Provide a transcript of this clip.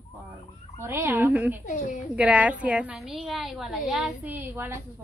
Por ella, porque Gracias. Una amiga, igual a Yassi, igual a sus